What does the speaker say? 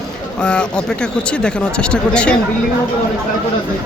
অপেক্ষা করছি, দেখানোর চেষ্টা করছি।